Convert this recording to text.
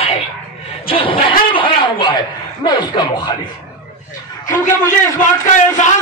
है, जो जहर भरा हुआ है, मैं उसका मुखालिफ हूं, क्योंकि मुझे इस बात का एहसास।